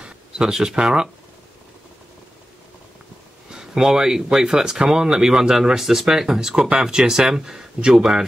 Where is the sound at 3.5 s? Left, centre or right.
Centre.